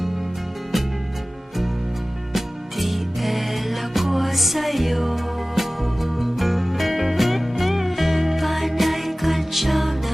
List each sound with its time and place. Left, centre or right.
2.3 s music: centre